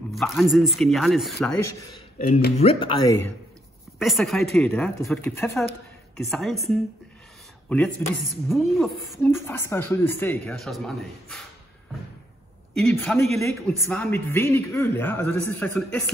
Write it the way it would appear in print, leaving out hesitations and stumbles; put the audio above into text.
Wahnsinns geniales Fleisch, ein Ribeye, bester Qualität, ja? Das wird gepfeffert, gesalzen und jetzt wird dieses unfassbar schöne Steak, ja? Schau's mal an, ey. In die Pfanne gelegt und zwar mit wenig Öl, ja? Also das ist vielleicht so ein